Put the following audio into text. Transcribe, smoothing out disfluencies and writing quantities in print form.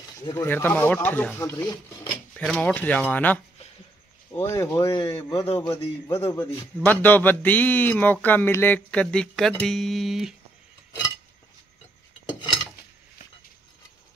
फिर तो मैं उठ जावां, फिर मैं उठ जावां ना। ओए होए, बदो बदी बदो बदी। बदो बदी मौका मिले कदी कदी।